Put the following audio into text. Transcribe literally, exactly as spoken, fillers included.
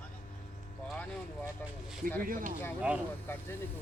బాగానే ఉంది వాతావరణం. ఒకసారి ఒక్క నిమిషం ఆగు, నువ్వు అది కట్ చేయి నీకు.